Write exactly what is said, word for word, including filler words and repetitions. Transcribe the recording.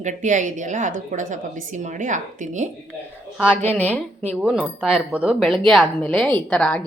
ಗಟ್ಟಿಯಾಗಿದೆಯಲ್ಲ, ಅದು ಕೂಡ ಸ್ವಲ್ಪ ಬಿಸಿ ಮಾಡಿ ಹಾಕ್ತೀನಿ. ಹಾಗೆಯೇ ನೀವು ನೋಡ್ತಾ ಇರ್ಬೋದು, ಬೆಳಗ್ಗೆ ಆದಮೇಲೆ ಈ ಥರ ಆಗಿದೆ.